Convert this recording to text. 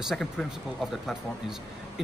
The second principle of that platform is